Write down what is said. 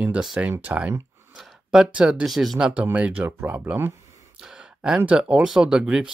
in the same time. But this is not a major problem. And also the grip